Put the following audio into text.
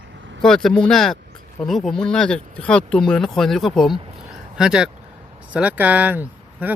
ก็จะมุ่งหน้าของนู้นผมมุ่งหน้าจะเข้าตัวเมืองนครนายกครับผม ห่างจาก สารกลางนะครับ